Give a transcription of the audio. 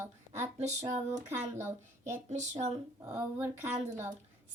60 Rover Candlo, 70 Rover Candlo.